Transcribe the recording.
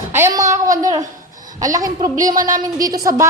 Ayan mga kawander, ang laking problema namin dito sa bahay.